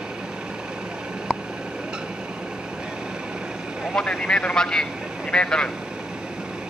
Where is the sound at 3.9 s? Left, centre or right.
Left.